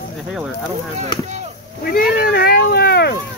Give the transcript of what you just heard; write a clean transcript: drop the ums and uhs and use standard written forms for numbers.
Inhaler. I don't have that. We need an inhaler!